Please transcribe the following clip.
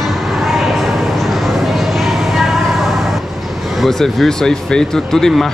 Você viu isso aí feito tudo em